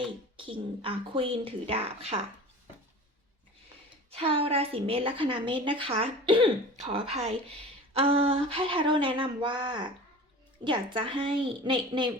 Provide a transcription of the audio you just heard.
King Queen ถือดาบค่ะ ชาวราศีเมษและคณาเมษนะคะ ขออภัย ไพ่ทาโร่แนะนำว่า อยากจะให้ใน